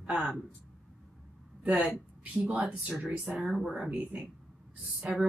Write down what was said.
The people at the surgery center were amazing. Everyone.